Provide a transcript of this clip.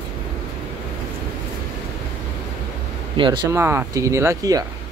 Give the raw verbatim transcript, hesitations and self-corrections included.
Ini harusnya mah di ini lagi ya.